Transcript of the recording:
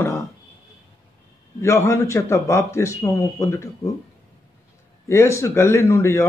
యోహాను చేత బాప్తిస్మము పొందుటకు యేసు గలిలీ నుండి.